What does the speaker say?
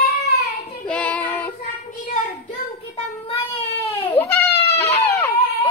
Yeay. Tidur, jom kita main. Yeay.